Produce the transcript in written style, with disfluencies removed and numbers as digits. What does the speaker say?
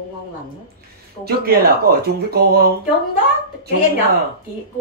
Ngon lành hết. Cô Trước kia là có ở chung với cô không? Chung đó chị em nhỏ chị.